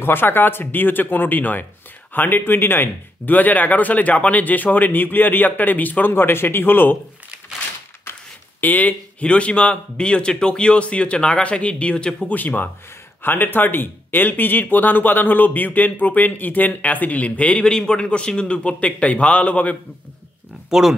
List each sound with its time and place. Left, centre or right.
0.0 s speech: left
8.5 s speech: left
12.3 s speech: left
20.7 s speech: centre